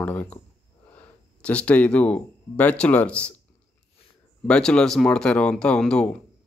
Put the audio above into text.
ಮಾಡಬೇಕು. ಜಸ್ಟ್ ಇದು ಬ್ಯಾಚುಲರ್ಸ್ ಮಾಡ್ತಾ ಇರುವಂಥ ಒಂದು.